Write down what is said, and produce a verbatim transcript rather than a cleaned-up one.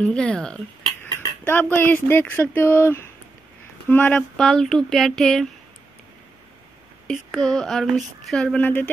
गया। तो आपको इस देख सकते हो हमारा पालतू पेट है, इसको और मिक्सर बना देते।